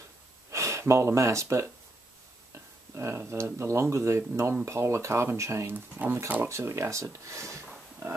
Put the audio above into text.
Molar mass, but the longer the non-polar carbon chain on the carboxylic acid,